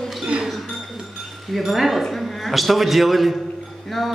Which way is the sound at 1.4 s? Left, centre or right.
Centre.